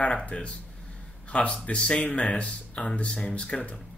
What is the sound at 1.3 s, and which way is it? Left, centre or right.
Speech, left.